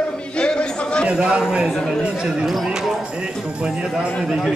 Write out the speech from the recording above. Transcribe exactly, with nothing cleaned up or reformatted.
Compagnia d'Arme della Lince di Rovigo e Compagnia d'Arme dei.